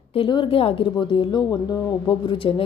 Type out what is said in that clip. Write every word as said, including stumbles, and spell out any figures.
ಕೆಲವ್ರಿಗೆ ಆಗಿರ್ಬೋದು, ಎಲ್ಲೋ ಒಂದು ಒಬ್ಬೊಬ್ಬರು ಜನ.